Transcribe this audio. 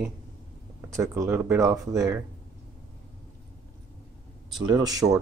I took a little bit off of there. It's a little short.